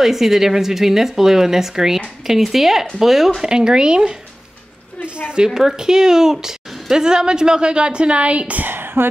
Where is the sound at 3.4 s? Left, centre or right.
Centre.